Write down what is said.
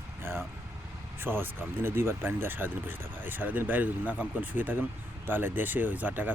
সহজ কাম। দিনে দুইবার পানি দেওয়া, সারাদিন বসে থাকা। এই সারাদিন বাইরে যদি না কাম করেন, শুয়ে থাকেন, তাহলে দেশে ওই যা টাকা।